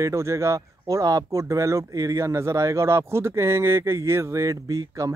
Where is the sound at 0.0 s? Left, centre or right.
Right.